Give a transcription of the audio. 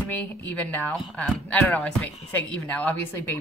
To me, even now. I don't know, I say even now. Obviously, baby.